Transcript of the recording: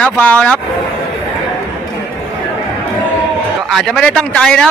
ฟาวล์นะครับ ก็อาจจะไม่ได้ตั้งใจนะครับ